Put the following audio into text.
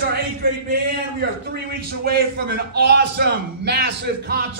Our 8th grade band, we are 3 weeks away from an awesome, massive concert.